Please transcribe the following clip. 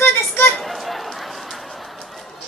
اسكت.